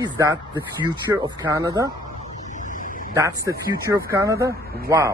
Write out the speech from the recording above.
Is that the future of Canada? That's the future of Canada? Wow.